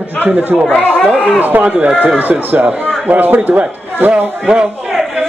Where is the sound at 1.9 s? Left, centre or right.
Right.